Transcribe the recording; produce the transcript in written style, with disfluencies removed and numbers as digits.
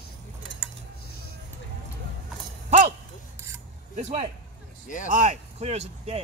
Halt! This way. Yes. All right, clear as a day.